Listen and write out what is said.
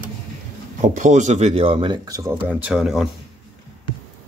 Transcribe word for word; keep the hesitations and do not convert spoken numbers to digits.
I'll pause the video a minute because I've got to go and turn it on.